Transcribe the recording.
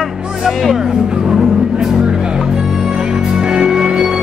Go right up to her.